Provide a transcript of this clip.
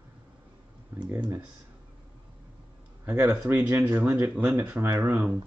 My goodness. I got a 3 ginger limit for my room.